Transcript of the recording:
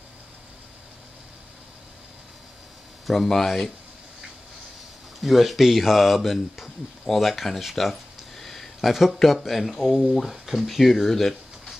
From my USB hub and all that kind of stuff. I've hooked up an old computer that